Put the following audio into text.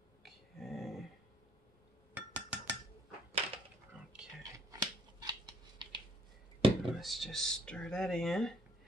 Okay. Okay. Let's just stir that in.